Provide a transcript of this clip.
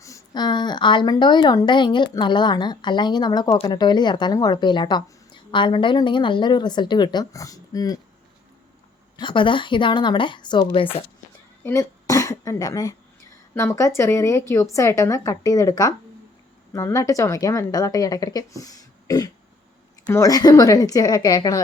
Almond oil ഉണ്ടെങ്കിൽ നല്ലതാണ്, അല്ലെങ്കിൽ നമ്മൾ കോക്കനട്ട് ഓയിൽ ചേർത്താലും കുഴപ്പമില്ല കേട്ടോ. ആൽമണ്ട് ഓയിൽ ഉണ്ടെങ്കിൽ നല്ലൊരു റിസൾട്ട് കിട്ടും. അപ്പോൾ അതാ ഇതാണ് നമ്മുടെ സോപ്പ് ബേസ്. ഇനി എന്റെ അമ്മേ, നമുക്ക് ചെറിയ ചെറിയ ക്യൂബ്സ് ആയിട്ടൊന്ന് കട്ട് ചെയ്തെടുക്കാം. നന്നായിട്ട് ചുമക്കാൻ വേണ്ടതാട്ടോ, ഇടയ്ക്കിടയ്ക്ക് മുള മുരളിച്ചൊക്കെ കേൾക്കണത്.